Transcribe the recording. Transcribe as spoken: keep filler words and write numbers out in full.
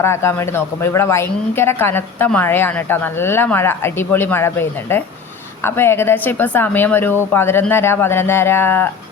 ആക്കാൻ വേണ്ടി നോക്കുമ്പോൾ ഇവിടെ ഭയങ്കര കനത്ത മഴയാണ് കേട്ടോ. നല്ല മഴ, അടിപൊളി മഴ പെയ്യുന്നുണ്ട്. അപ്പോൾ ഏകദേശം ഇപ്പോൾ സമയം ഒരു പതിനൊന്നര പതിനൊന്നര.